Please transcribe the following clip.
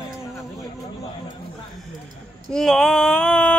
Ngõ.